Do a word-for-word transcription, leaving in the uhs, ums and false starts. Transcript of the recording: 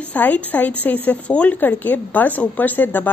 Side side से इसे fold करके बस ऊपर से दबा।